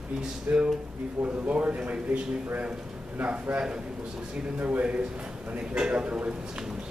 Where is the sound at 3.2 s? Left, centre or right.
Right.